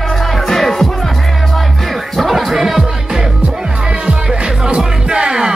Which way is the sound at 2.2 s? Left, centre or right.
Centre.